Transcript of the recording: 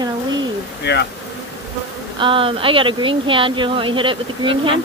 Gonna leave. Yeah. I got a green can. Do you want me to hit it with the green can?